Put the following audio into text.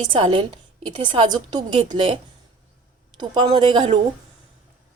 चालेल. इथे साजूक तूप घेतले, तुपामध्ये घालू.